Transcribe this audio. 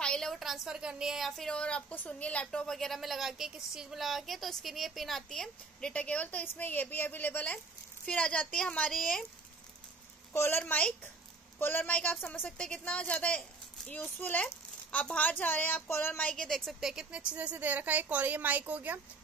File है वो transfer करनी है या फिर और आपको सुननी है लैपटॉप वगैरह में लगा के, किसी चीज़ में लगा के, तो इसके लिए पिन आती है डेटा केबल, तो इसमें ये भी अवेलेबल है। फिर आ जाती है हमारी ये collar mic. Collar mic आप समझ सकते हैं कितना ज़्यादा यूज़फुल है। आप बाहर जा रहे हैं, आप कॉलर माइक ये देख सकते हैं कितने अच्छे से दे रखा है। कॉलर ये माइक हो गया।